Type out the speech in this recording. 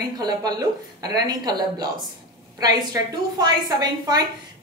Running color pallu, running color blouse. Priced at 2575.